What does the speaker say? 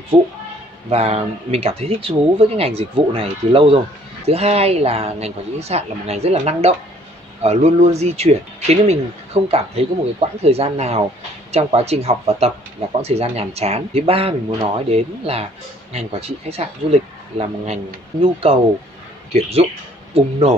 Vụ và mình cảm thấy thích thú với cái ngành dịch vụ này từ lâu rồi. Thứ hai là ngành quản trị khách sạn là một ngành rất là năng động, luôn luôn di chuyển, khiến cho mình không cảm thấy có một cái quãng thời gian nào trong quá trình học và tập là quãng thời gian nhàm chán. Thứ ba mình muốn nói đến là ngành quản trị khách sạn du lịch là một ngành nhu cầu tuyển dụng bùng nổ.